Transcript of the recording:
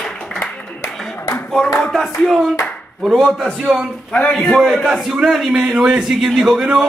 Y por votación, y fue casi unánime, no voy a decir quién dijo que no.